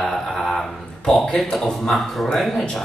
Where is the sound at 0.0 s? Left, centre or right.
Centre.